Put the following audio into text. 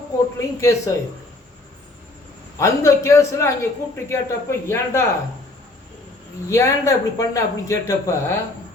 கோர்ட்லேயும் case ஆயிருக்கு. அந்த கேஸில் அங்கே கூப்பிட்டு கேட்டப்ப ஏன்டா இப்படி பண்ண அப்படின்னு கேட்டப்ப,